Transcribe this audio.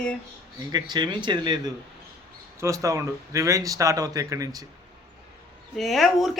ఇంకా క్షమించేది లేదు, చూస్తా ఉండు, రివెంజ్ స్టార్ట్ అవుతాయి ఇక్కడి నుంచి. ఏ ఊరికే.